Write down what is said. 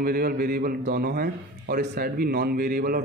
Variable variable दोनों हैं और इस साइड भी नॉन वेरिएबल और।